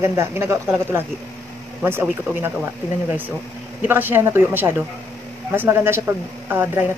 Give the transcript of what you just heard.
Ganda. Ginagawa ko talaga ito lagi. Once a week ko ito ginagawa. Tingnan nyo guys, oh. Di pa kasi siya natuyo masyado. Mas maganda siya pag dry na.